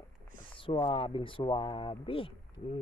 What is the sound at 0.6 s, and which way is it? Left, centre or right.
Speech, left.